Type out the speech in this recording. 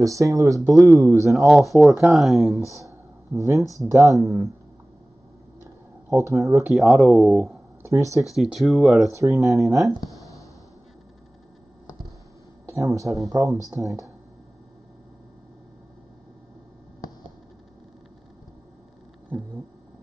The St. Louis Blues in all four kinds. Vince Dunn. Ultimate Rookie Auto, 362 out of 399. Camera's having problems tonight. Here we go.